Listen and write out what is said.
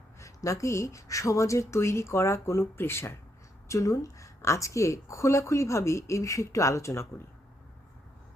নাকি সমাজের তৈরি করা কোনো প্রেশার? চলুন আজকে খোলাখুলিভাবে এ বিষয়ে একটু আলোচনা করি।